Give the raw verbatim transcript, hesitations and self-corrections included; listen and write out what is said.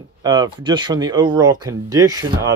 Uh, just from the overall condition of